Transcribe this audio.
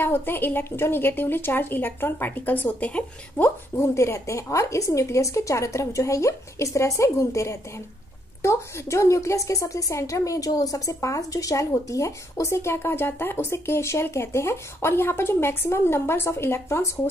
होते हैं, जो negatively charge electron particles होते हैं वो घूमते रहते हैं और इस न्यूक्लियस के चारों तरफ जो है ये इस तरह से घूमते रहते हैं। तो जो न्यूक्लियस के सबसे सेंटर में जो सबसे पास जो शेल होती है उसे क्या कहा जाता है, उसे के शेल कहते हैं। और यहाँ पर जो maximum numbers of electrons हो